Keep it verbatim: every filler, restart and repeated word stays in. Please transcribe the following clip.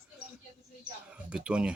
В бетоні.